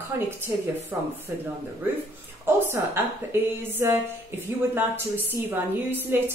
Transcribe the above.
Iconic Tevye from Fiddler on the Roof. Also up is, if you would like to receive our newsletter,